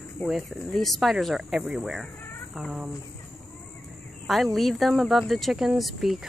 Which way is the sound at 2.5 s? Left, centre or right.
Centre.